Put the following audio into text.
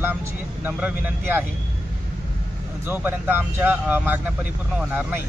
आमची नम्र विनंती आहे, जोपर्यंत आमच्या मागण्या परिपूर्ण होणार नाही.